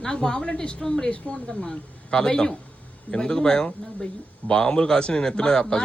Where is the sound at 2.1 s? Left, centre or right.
Centre.